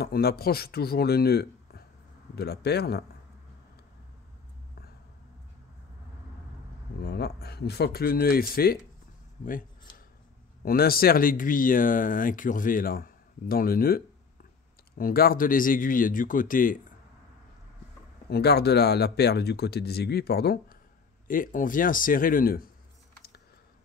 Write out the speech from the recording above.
On approche toujours le nœud de la perle. Voilà. Une fois que le nœud est fait, oui, on insère l'aiguille incurvée là dans le nœud. On garde les aiguilles du côté, on garde la perle du côté des aiguilles, pardon, et on vient serrer le nœud.